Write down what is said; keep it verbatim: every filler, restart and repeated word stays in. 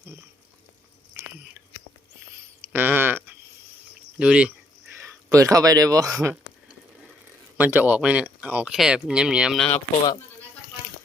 อ่า ดูดิ เปิดเข้าไปเลยบ่ มันจะออกไหมเนี่ย ออกแค่แง้มๆนะครับ เพราะว่า